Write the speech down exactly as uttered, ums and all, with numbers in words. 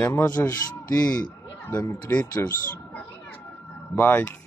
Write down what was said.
Ne možeš ti da mi pričaš bajke.